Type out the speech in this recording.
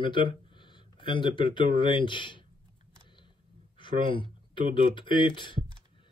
And aperture range from 2.8.